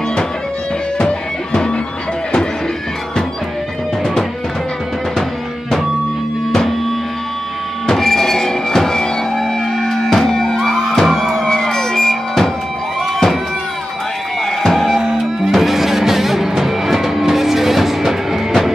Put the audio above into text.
Is this your beer? Is this yours?